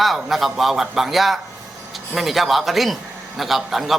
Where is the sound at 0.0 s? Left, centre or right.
Centre.